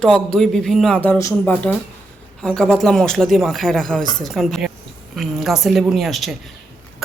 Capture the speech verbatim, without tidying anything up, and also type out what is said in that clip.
টক দই, বিভিন্ন আদা রসুন বাটা, হালকা পাতলা মশলা দিয়ে মাখায় রাখা হয়েছে, কারণ গাছের লেবু নিয়ে আসছে।